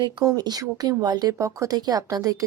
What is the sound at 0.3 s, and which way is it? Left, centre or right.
Speech, right.